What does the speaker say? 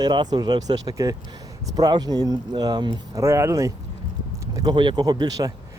Раз уже все ж таки справжній, реальний, такого, якого більше.